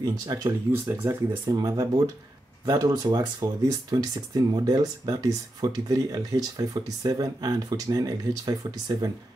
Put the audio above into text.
Inch actually use exactly the same motherboard. That also works for these 2016 models, that is 43LH547 and 49LH547.